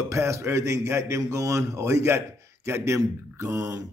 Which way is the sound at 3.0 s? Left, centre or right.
Right.